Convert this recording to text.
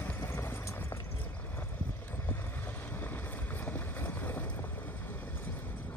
(no speech)